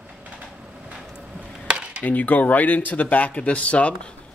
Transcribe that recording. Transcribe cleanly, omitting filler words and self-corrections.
And you go right into the back of this sub.